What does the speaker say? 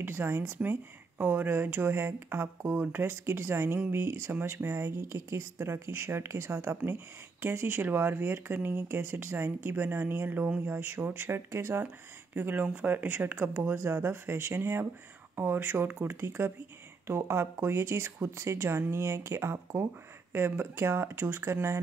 Designs में, और जो है आपको ड्रेस की डिज़ाइनिंग भी समझ में आएगी कि किस तरह की शर्ट के साथ आपने कैसी शलवार वेयर करनी है, कैसे डिज़ाइन की बनानी है लॉन्ग या शॉर्ट शर्ट के साथ, क्योंकि लॉन्ग शर्ट का बहुत ज़्यादा फैशन है अब और शॉर्ट कुर्ती का भी। तो आपको ये चीज़ खुद से जाननी है कि आपको क्या चूज़ करना है।